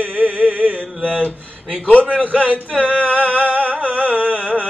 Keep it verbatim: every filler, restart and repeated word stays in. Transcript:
מכל ברכתה.